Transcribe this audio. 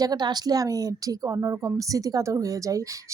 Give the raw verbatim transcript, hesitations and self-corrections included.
জায়গাটা আসলে আমি ঠিক অন্যরকম স্মৃতিকাতর হয়ে যাই।